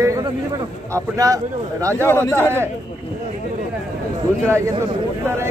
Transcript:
अपना राजा होता है, दूसरा ये तो टूटता।